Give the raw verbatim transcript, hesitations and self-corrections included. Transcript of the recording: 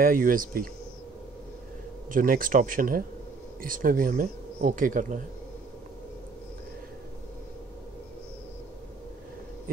U S B जो next option है, इसमें भी हमें ओके करना है।